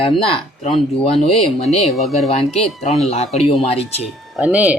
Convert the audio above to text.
ગામના ત્રણ જુવાનોએ મને વગર વાંકે ત્રણ લાકડીઓ મારી છે અને.